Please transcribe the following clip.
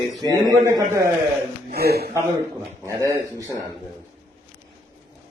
నేను కూడా కట్ట కార్లో పెట్టుకున్నా. అదే చూసిన.